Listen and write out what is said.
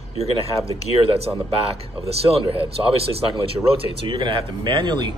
You're gonna have the gear that's on the back of the cylinder head. So obviously it's not gonna let you rotate. So you're gonna have to manually